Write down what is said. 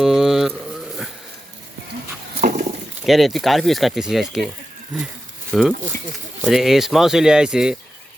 কে রে, তুই কার পিস কাটতেছিস আজকে? হুম, ওই যে এসমাও চলে আইছে।